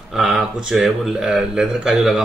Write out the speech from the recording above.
कुछ जो है वो लेदर का जो लगा।